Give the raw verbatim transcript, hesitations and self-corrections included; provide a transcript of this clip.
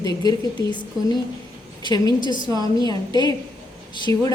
దగ్గరికి తీసుకొని క్షమించు స్వామి అంటే శివుడు.